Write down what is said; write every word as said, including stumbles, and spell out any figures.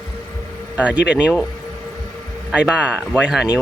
เอ่อยี่สิบเอ็ด นิ้ว ไอบ้าไว้ ห้า นิ้ว